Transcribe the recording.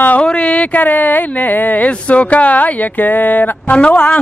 Huri karayne isukaya keena. Anna waxaan.